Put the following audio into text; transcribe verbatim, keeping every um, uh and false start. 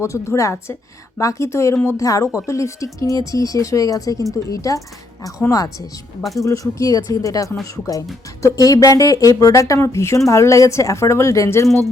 বছর ধরে আছে। বাকি তো এর মধ্যে আরও কত লিপস্টিক কিনেছি, শেষ হয়ে গেছে, কিন্তু এইটা এখনও আছে। বাকিগুলো শুকিয়ে গেছে, কিন্তু এটা এখনও শুকায়নি। তো এই ব্র্যান্ডের এই প্রোডাক্ট আমার ভীষণ ভালো লেগেছে, অ্যাফোর্ডেবল রেঞ্জের মধ্যে।